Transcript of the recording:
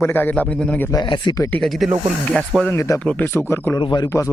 पहिले काय घेतलं आपण मित्रांनो, घेतला ॲसिफेट, ठीक आहे. जिथे लोक गॅस पॉयझन घेतात, प्रोपेक्स, सुकर, क्लोरोफायरिफॉस.